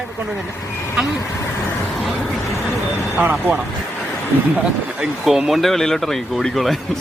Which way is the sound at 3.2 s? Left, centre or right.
Right.